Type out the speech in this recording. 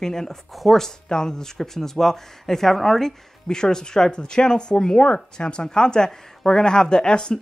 And of course, down in the description as well. And if you haven't already, be sure to subscribe to the channel for more Samsung content. We're going to have the